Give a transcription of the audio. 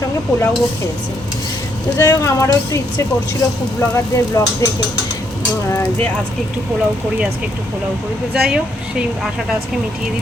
সঙ্গে পোলাওও খেয়েছে। তো যাই হোক, আমারও একটু ইচ্ছে করছিল ফুড ব্লগারদের ব্লগ দেখে যে আজকে একটু পোলাও করি, আজকে একটু পোলাও করি। তো যাই হোক, সেই আশাটা আজকে মিটিয়ে দিল।